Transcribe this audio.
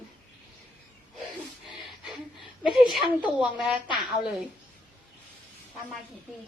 ไม่ได้ชั่งตวงนะคะกะเอาเลย ทำมากี่ปี